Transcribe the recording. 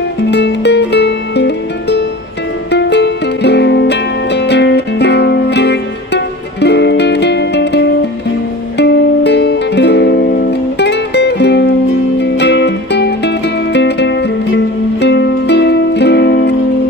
(no speech)